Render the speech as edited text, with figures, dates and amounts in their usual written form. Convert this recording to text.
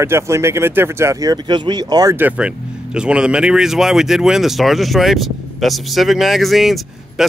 Are definitely making a difference out here because we are different. Just one of the many reasons why we did win the Stars and Stripes, Best of Pacific Magazines, Best.